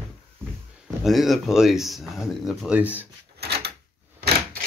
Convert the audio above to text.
I think the police.